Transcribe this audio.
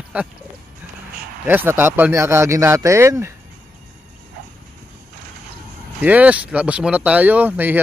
Yes, natapal ni Akagi natin. Yes, labas muna tayo.